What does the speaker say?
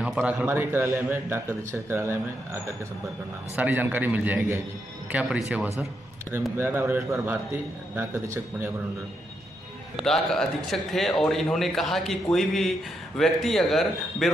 यहाँ पर आकर हमारे कार्यालय में, डाक अधीक्षक कार्यालय में आकर के संपर्क करना होगा। सारी जानकारी मिल जाएगी। क्या परिचय हुआ सर? मेरा नाम रमेश कुमार भारती, डाक अधीक्षक पूर्णिया प्रमंडल। डाक अधीक्षक थे और इन्होंने कहा कि कोई भी व्यक्ति अगर।